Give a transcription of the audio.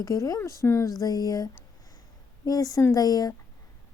Görüyor musunuz dayıyı? Wilson dayı.